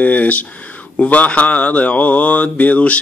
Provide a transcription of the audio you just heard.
ובחר עוד.